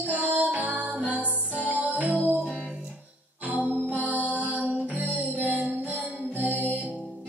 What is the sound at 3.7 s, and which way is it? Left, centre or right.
Music, right.